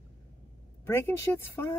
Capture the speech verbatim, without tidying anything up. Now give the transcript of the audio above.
Breaking shit's fun.